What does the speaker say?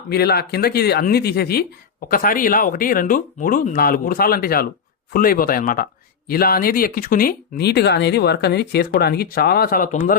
మీరు ఇలా కిందకి అన్ని తీసేసి ఒక్కసారి ఇలా 1 2 3 4 3 సార్లు అంటే చాలు, ఫుల్ అయిపోతాయి అన్నమాట. ఇలా అనేది ఎక్కించుకుని నీట్గా అనేది వర్క్ అనేది చేసుకోవడానికి చాలా చాలా తొందరగా.